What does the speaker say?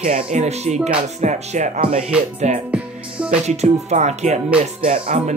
Cat. And if she got a Snapchat, I'ma hit that. Bet you too fine, can't miss that. I'm an